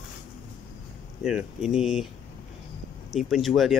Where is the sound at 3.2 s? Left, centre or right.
Centre.